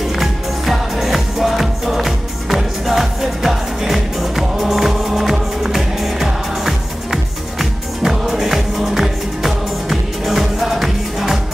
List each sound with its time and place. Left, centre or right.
0.1 s music: centre